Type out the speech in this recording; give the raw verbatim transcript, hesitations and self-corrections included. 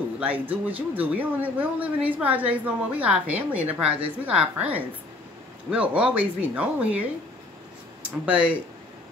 Like, do what you do. We don't, we don't live in these projects no more. We got family in the projects. We got friends. We'll always be known here. But